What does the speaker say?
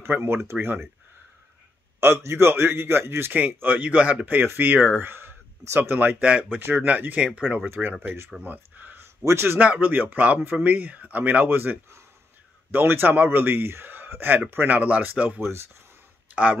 Print more than 300. You just can't. You gonna have to pay a fee or something like that. But you can't print over 300 pages per month, which is not really a problem for me. I mean, I wasn't. The only time I really had to print out a lot of stuff was I